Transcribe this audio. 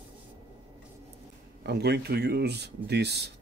I'm going to use this